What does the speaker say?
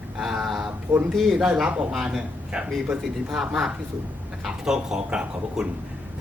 ผลที่ได้รับออกมาเนี่ย ครับ มีประสิทธิภาพมากที่สุดนะครับ ต้องขอกราบขอบพระคุณ